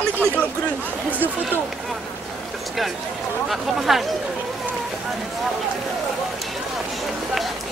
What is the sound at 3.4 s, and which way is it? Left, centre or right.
Speech, centre.